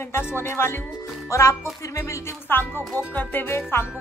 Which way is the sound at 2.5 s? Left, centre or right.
Left.